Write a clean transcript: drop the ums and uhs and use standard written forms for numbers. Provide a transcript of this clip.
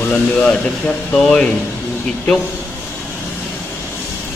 Một lần nữa cho phép tôi kính chúc.